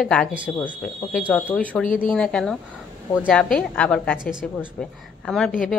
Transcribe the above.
গা ঘেঁষে বসবে। ওকে যতই সরিয়ে দিই না কেন ও যাবে, আবার কাছে এসে বসবে। আমার ভেবে।